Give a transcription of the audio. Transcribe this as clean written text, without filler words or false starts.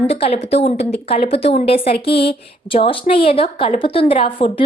కలుపుతూ ఉంటుంది. కలుపుతూ ఉండేసరికి జ్యోత్స్న ఏదో కలుపుతుందిరా ఫుడ్.